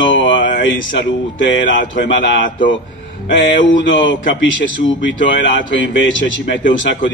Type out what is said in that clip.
È in salute, l'altro è malato, uno capisce subito e l'altro invece ci mette un sacco di